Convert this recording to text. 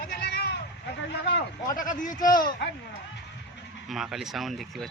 মা কালী সাউন্ড দেখতে পাচ্ছি।